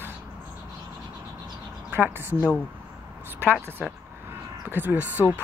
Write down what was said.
Practice no. Just practice it, because we are so